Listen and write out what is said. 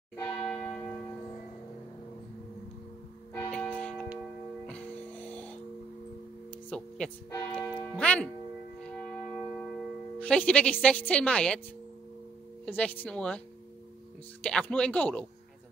So, jetzt. Mann! Schlägt die wirklich 16 Mal jetzt? Für 16 Uhr? Das geht auch nur in Godo.